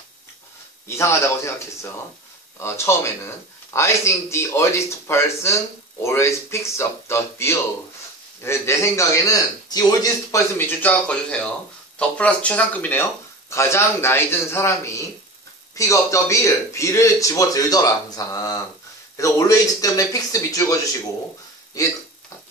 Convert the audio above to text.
이상하다고 생각했어. 처음에는. I think the oldest person always picks up the bill. 내 생각에는 the oldest person 밑줄 쫙 그어주세요. The 플러스 최상급이네요. 가장 나이 든 사람이 pick up the bill, bill을 집어들더라 항상. 그래서 always 때문에 picks 밑줄 그어주시고 이게.